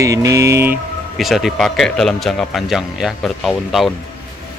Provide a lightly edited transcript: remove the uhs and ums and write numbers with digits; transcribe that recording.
Ini bisa dipakai dalam jangka panjang ya, bertahun-tahun.